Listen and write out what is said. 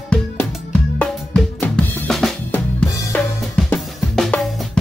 (no speech)